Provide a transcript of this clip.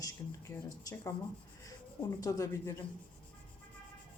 Şaşkınlık yaratacak ama unutabilirim.